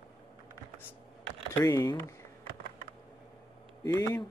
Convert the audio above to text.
String y.